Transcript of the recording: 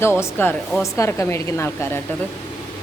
ഇത് ഓസ്കാറൊക്കെ മേടിക്കുന്ന ആൾക്കാരാട്ടത്.